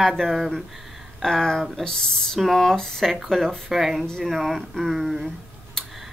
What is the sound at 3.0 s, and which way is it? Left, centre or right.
A woman's voice, centre.